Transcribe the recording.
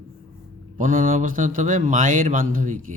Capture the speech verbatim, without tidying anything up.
পনেরো নম্বর প্রশ্ন উত্তর হবে মায়ের বান্ধবীকে।